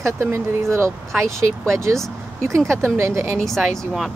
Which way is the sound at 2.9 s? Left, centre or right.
Right.